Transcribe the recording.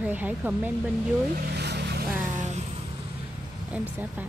Thì hãy comment bên dưới và em sẽ phản.